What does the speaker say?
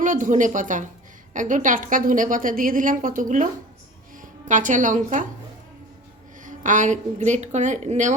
ধনে পাতা, একদম টাটকা ধনে পাতা দিয়ে দিলাম কতগুলো, কাঁচা লঙ্কা আর গ্রেট করে নেওয়া।